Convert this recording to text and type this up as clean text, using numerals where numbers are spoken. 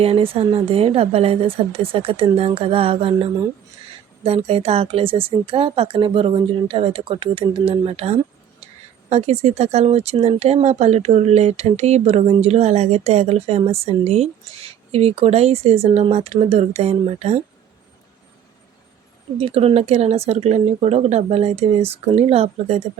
అనేసి అన్నది. డబ్బాలు అయితే సర్దేశాక తిందాం కదా ఆగు అన్నాము. దానికైతే ఆకలేసేసి ఇంకా పక్కనే బుర్రగుంజులు ఉంటే అవి అయితే కొట్టుకు తింటుందన్నమాట. మాకు ఈ శీతాకాలం వచ్చిందంటే మా పల్లెటూరులో ఏంటంటే ఈ బుర్రగుంజులు అలాగే తేగలు ఫేమస్ అండి. ఇవి కూడా ఈ సీజన్లో మాత్రమే దొరుకుతాయి అన్నమాట. ఇక్కడ ఉన్న కిరాణా సరుకులన్నీ కూడా ఒక డబ్బాలు అయితే వేసుకుని లోపలికైతే.